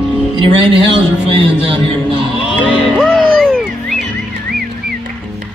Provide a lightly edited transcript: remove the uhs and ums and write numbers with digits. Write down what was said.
Any Randy Houser fans out here tonight? Woo!